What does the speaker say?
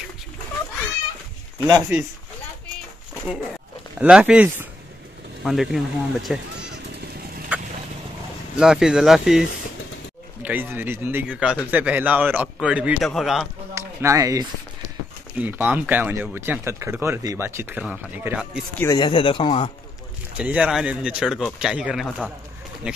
अल्लाह हाफिज़, अल्लाह हाफिज़। वहाँ देख रही हूँ बच्चे। अल्लाह हाफिज़, अल्लाह हाफिज़। गाइस मेरी ज़िंदगी का सबसे पहला और ऑकवर्ड मीटअप होगा। नाइस। पाम का है मुझे बच्चे के साथ खड़को रहती बातचीत करना था नहीं कर, इसकी वजह से देखो वहाँ चली जा रहा है मुझे छोड़ को, क्या ही करने होता।